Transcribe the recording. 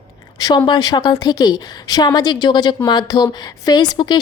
সোমবার সকাল থেকেই সামাজিক যোগাযোগ মাধ্যম ফেসবুকে।